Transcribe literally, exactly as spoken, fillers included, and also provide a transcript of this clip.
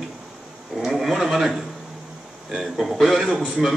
Umeona maana yake? Eh, kwamba kwa hiyo anaweza kusimamia.